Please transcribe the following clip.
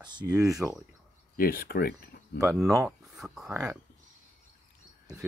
Usually. Yes, correct. But not for crab. If